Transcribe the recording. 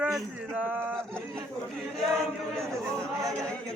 Jila.